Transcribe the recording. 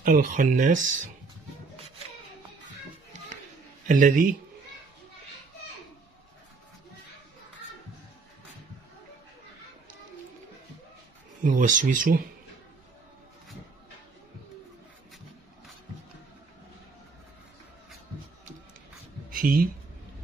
الخناس الذي يوسوس في.